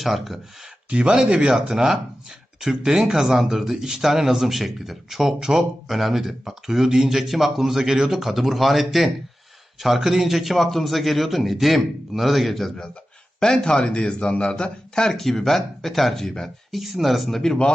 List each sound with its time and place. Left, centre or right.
0.0 s speech: centre
0.9 s a man's voice: right; by 12.7 s centre
13.4 s a man's voice: centre
15.1 s speech: centre